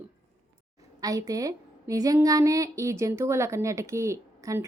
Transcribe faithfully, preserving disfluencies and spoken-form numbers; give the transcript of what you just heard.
అయితే నిజంగానే ఈ జంతువులకన్నిటికీ కంట్లు.